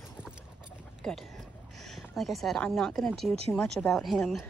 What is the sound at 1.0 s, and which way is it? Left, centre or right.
Speech, centre.